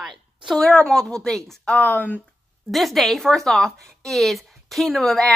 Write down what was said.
So there are multiple things. This day, first off, is Kingdom of